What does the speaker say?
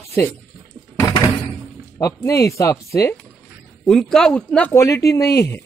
से उनका उतना क्वालिटी नहीं है।